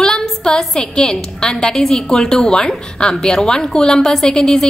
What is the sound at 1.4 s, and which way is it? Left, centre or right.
A woman's voice, centre.